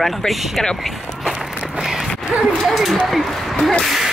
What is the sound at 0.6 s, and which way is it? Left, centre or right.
Speech, centre.